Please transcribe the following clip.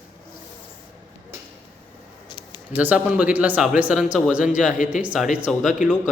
जसं आपण बघितलं, साबळे सरांचं वजन जे आहे ते 14.5 किलो.